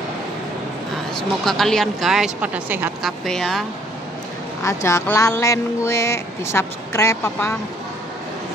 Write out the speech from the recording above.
Nah, semoga kalian guys pada sehat kabeh ya. Aja kelalen gue di subscribe apa.